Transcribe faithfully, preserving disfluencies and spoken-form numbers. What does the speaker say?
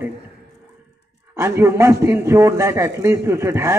And you must ensure that at least you should have.